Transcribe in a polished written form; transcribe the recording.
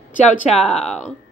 Tchau, tchau!